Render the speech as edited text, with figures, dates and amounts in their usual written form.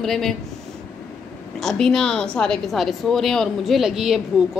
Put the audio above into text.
कमरे में अभी ना सारे के सारे सो रहे हैं और मुझे लगी है भूख।